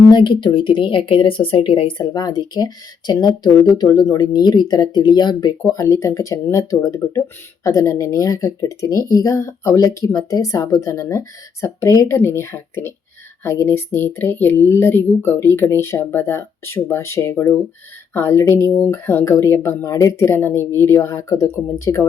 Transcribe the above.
ಚೆನ್ನಾಗಿ ತೊಳಿತೀನಿ, ಯಾಕೆಂದರೆ society rice ಅಲ್ವಾ, ಅದಕ್ಕೆ ಚೆನ್ನಾಗಿ ತೊಳೆದು ತೊಳೆದು ನೋಡಿ ನೀರು ಈ ಥರ ತಿಳಿಯಾಗಬೇಕು, ಅಲ್ಲಿ ತನಕ ಚೆನ್ನಾಗಿ ತೊಳೆದ್ಬಿಟ್ಟು ಅದನ್ನು ನೆನೆ ಹಾಕಕ್ಕೆ ಇಡ್ತೀನಿ. ಈಗ ಅವಲಕ್ಕಿ ಮತ್ತು ಸಾಬುದಾನನ ಸಪ್ರೇಟಾಗಿ ನೆನೆ ಹಾಕ್ತೀನಿ. ಹಾಗೆಯೇ ಸ್ನೇಹಿತರೆ, ಎಲ್ಲರಿಗೂ ಗೌರಿ ಗಣೇಶ ಹಬ್ಬದ ಶುಭಾಶಯಗಳು. ಆಲ್ರೆಡಿ ನೀವು ಗೌರಿ ಹಬ್ಬ ಮಾಡಿರ್ತೀರ, ನಾನು ಈ ವಿಡಿಯೋ ಹಾಕೋದಕ್ಕೂ ಮುಂಚೆ.